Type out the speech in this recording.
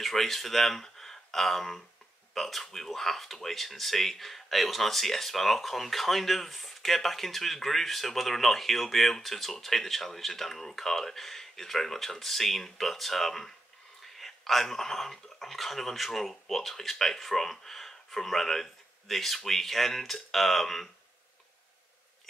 Race for them, but we will have to wait and see. It was nice to see Esteban Ocon kind of get back into his groove, so whether or not he'll be able to sort of take the challenge to Daniel Ricciardo is very much unseen, but I'm kind of unsure what to expect from Renault this weekend.